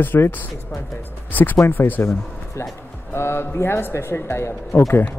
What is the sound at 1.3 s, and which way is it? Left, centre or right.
Speech, left.